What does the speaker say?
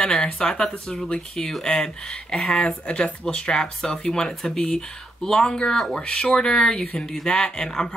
So I thought this was really cute, and it has adjustable straps, so if you want it to be longer or shorter, you can do that. And I'm